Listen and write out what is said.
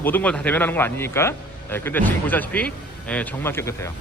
모든 걸 다 대면하는 건 아니니까. 예, 근데 지금 보시다시피 정말 깨끗해요.